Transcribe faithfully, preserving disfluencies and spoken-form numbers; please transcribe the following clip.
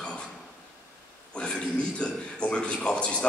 Kaufen. Oder für die Miete. Womöglich braucht sie es.